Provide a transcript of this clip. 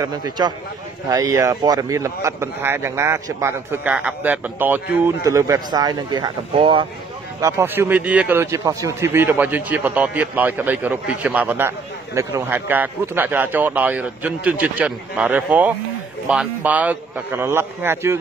នឹងទៅចុះហើយព័ត៌មានលម្អិតបន្ថែមយ៉ាងណាខ្ញុំបាទនឹងធ្វើការ update បន្តជូនទៅលើ website និងគេហទំព័របាទ Post Media ក៏ដូចជា Post TV របស់យើងជាបន្តទៀតដោយក្តីគោរពពីខ្ញុំអាវណ្ណៈនៅក្នុងហេតុការណ៍គ្រោះថ្នាក់ចរាចរណ៍ដោយរថយន្តជនជាតិចិនបាទ Refo បានបើកក្រឡាប់ផ្ងាជើង។